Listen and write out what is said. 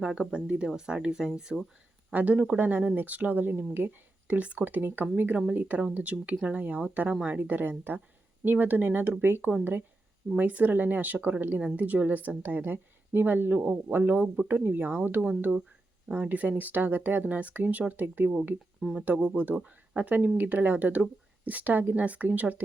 ಇವಾಗ ಬಂದಿದೆ ಹೊಸ ಡಿಸೈನ್ಸು. ಅದನ್ನು ಕೂಡ ನಾನು ನೆಕ್ಸ್ಟ್ ವ್ಲಾಗಲ್ಲಿ ನಿಮಗೆ ತಿಳಿಸ್ಕೊಡ್ತೀನಿ. ಕಮ್ಮಿ ಗ್ರಾಮಲ್ಲಿ ಈ ಥರ ಒಂದು ಜುಮ್ಕಿಗಳನ್ನ ಯಾವ ಥರ ಮಾಡಿದ್ದಾರೆ ಅಂತ. ನೀವು ಅದನ್ನೇನಾದರೂ ಬೇಕು ಅಂದರೆ ಮೈಸೂರಲ್ಲೇ ಅಶೋಕ ರೋಡಲ್ಲಿ ನಂದಿ ಜ್ಯುವೆಲ್ಲರ್ಸ್ ಅಂತ ಇದೆ. ನೀವು ಅಲ್ಲಿ ಹೋಗ್ಬಿಟ್ಟು ನೀವು ಯಾವುದು ಒಂದು ಡಿಸೈನ್ ಇಷ್ಟ ಆಗುತ್ತೆ ಅದನ್ನು ಸ್ಕ್ರೀನ್ಶಾಟ್ ತೆಗ್ದು ಹೋಗಿ ತೊಗೋಬೋದು. ಅಥವಾ ನಿಮ್ಗೆ ಇದ್ರಲ್ಲಿ ಯಾವುದಾದ್ರೂ ಇಷ್ಟ ಆಗಿನ ಸ್ಕ್ರೀನ್ಶಾಟ್.